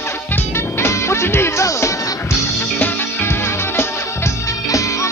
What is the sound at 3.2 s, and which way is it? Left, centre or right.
Music, left.